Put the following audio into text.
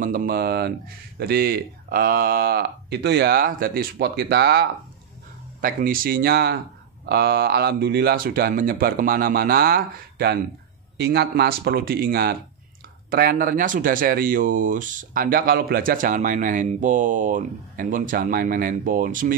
Teman-teman. Jadi itu ya, jadi support kita teknisinya alhamdulillah sudah menyebar kemana-mana. Dan ingat Mas, perlu diingat, trainernya sudah serius. Anda kalau belajar jangan main-main handphone, jangan main-main handphone.